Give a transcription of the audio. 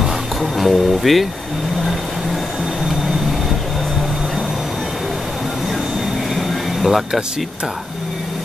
Ovako, movie. La Casita.